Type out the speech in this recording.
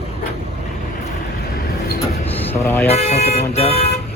Swaraj 855۔